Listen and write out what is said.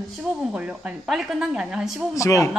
15분 걸려. 아니, 빨리 끝난 게 아니라 한 15분밖에 안.